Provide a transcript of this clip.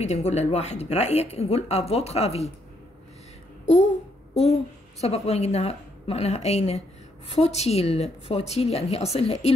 نقول للواحد برأيك، نقول à votre avis. Où، où سبق وقلنا معناها أين. Faut-il، faut-il يعني هي أصلها.